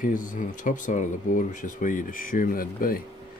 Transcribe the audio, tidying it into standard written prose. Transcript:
Fuses on the top side of the board, which is where you'd assume they'd be.